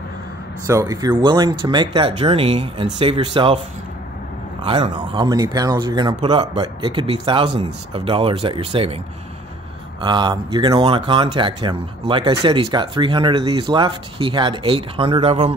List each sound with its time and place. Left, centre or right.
0.7 s speech: centre
4.6 s speech: right
10.0 s speech: centre